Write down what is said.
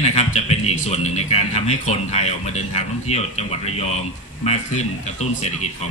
นะครับจะเป็นอีกส่วนหนึ่งในการทำให้คนไทยออกมาเดินทางท่องเที่ยวจังหวัดระยองมากขึ้นกระตุ้นเศรษฐกิจของ